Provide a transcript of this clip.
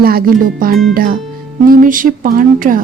লাগিল পাণ্ডা, নিমেষে পানটা।